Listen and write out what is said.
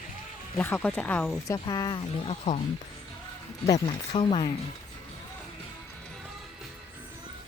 แล้วเขาก็จะเอาเสื้อผ้าหรือเอาของ แบบใหม่เข้ามา